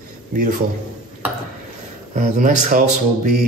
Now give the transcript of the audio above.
Beautiful. The next house will be